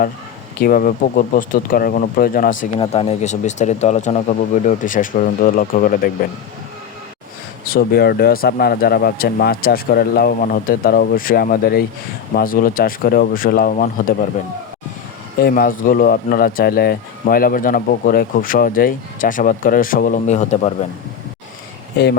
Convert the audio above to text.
কিভাবে পুকুর প্রস্তুত করার কোনো প্রয়োজন আছে কিনা তা নিয়ে কিছু বিস্তারিত আলোচনা করব। ভিডিওটি শেষ পর্যন্ত লক্ষ্য করে দেখবেন। সো ভিউয়ার্স, আপনারা যারা ভাবছেন মাছ চাষ করে লাভবান হতে, তারা অবশ্যই আমাদের এই মাছগুলো চাষ করে অবশ্যই লাভবান হতে পারবেন। এই মাছগুলো আপনারা চাইলে ময়লা আবর্জনা পুকুরে খুব সহজেই চাষাবাদ করে স্বাবলম্বী হতে পারবেন। এই।